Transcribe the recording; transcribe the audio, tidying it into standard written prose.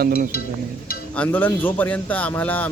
आंदोलन सुरू राहणार? आंदोलन जोपर्यंत आम्हाला.